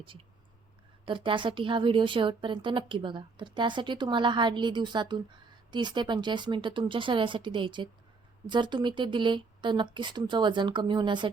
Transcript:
तर त्यासाठी हा व्हिडिओ शेवटपर्यंत नक्की बघा. तर त्यासाठी तुम्हाला हार्डली दिवसातून 30 ते 45 मिनटं तुमच्या शरीरासाठी द्यायचे. जर तुम्ही ते दिले तर नक्कीच तुमचं वजन कमी होण्यासाठी.